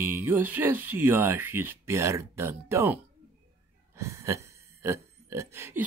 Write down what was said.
Você se acha esperta, então?